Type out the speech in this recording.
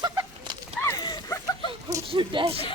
Dash.